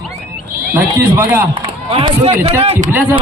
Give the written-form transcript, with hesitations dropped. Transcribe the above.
नक्कीच बघा, अचूकरित्या टिपल्याचा.